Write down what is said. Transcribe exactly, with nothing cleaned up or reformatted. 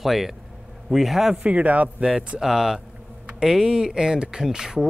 Play it. We have figured out that uh, A and control.